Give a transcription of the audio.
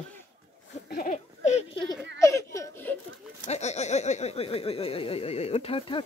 उठा उठा।